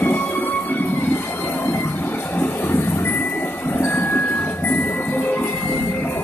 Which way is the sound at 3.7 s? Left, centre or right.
Left.